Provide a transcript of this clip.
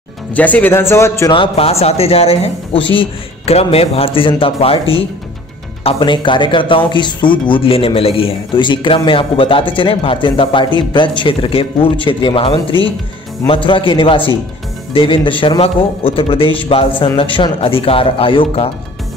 जैसे विधानसभा चुनाव पास आते जा रहे हैं, उसी क्रम में भारतीय जनता पार्टी अपने कार्यकर्ताओं की सूद-बूद लेने में लगी है। तो इसी क्रम में आपको बताते चलें, भारतीय जनता पार्टी ब्रज क्षेत्र के पूर्व क्षेत्रीय महामंत्री मथुरा के निवासी देवेंद्र शर्मा को उत्तर प्रदेश बाल संरक्षण अधिकार आयोग का